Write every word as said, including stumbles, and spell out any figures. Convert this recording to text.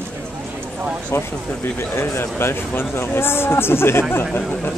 Vorstand der B W L, der Ballsponsor muss zu sehen sein.